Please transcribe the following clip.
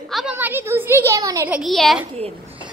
अब हमारी दूसरी गेम होने लगी है।